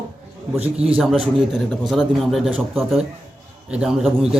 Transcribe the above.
বসে কী হয়েছে আমরা শুনি, এটার একটা ফসলা দিন, আমরা এটা শক্ত হাতে এটা আমরা একটা ভূমিকা।